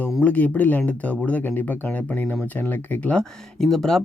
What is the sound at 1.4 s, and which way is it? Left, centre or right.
Speech, left.